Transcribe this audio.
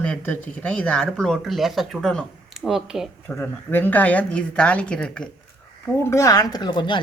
எடுத்து வச்சுக்கிறேன். இதை அடுப்பில் போட்டு லேசாக சுடணும். ஓகே. சுடணும். வெங்காயம் இது தாளிக்கிறதுக்கு, பூண்டு ஆணத்துக்குள்ள கொஞ்சம்.